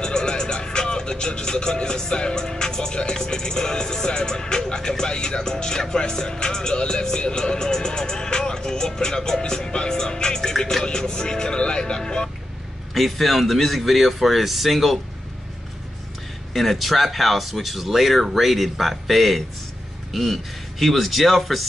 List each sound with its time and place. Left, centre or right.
0.0 s music: centre
12.9 s speech: centre
16.5 s speech: centre